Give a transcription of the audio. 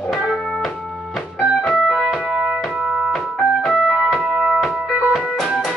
(no speech)